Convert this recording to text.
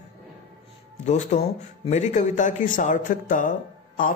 दोस्तों, मेरी कविता की सार्थकता।